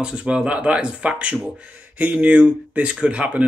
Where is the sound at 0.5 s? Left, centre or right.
Right.